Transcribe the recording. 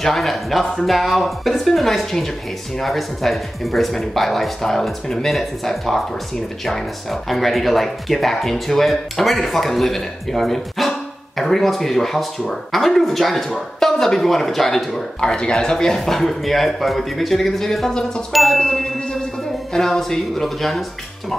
Vagina enough for now. But it's been a nice change of pace, you know, ever since I embraced my new bi lifestyle. It's been a minute since I've talked or seen a vagina, so I'm ready to like get back into it. I'm ready to fucking live in it, you know what I mean? Everybody wants me to do a house tour. I'm gonna do a vagina tour. Thumbs up if you want a vagina tour. All right, you guys, hope you had fun with me. I had fun with you. Make sure to give this video a thumbs up and subscribe because I make new videos every single day. And I will see you little vaginas tomorrow.